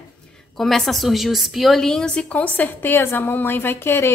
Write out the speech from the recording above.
Começa a surgir os piolinhos e com certeza a mamãe vai querer.